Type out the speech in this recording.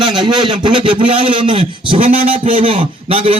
ஐயோ என் பிள்ளைக்கு எப்படியாவது ஒண்ணு சுகமானா போதும், நாங்க.